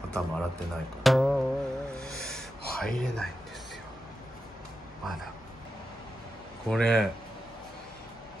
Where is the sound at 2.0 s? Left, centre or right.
Centre.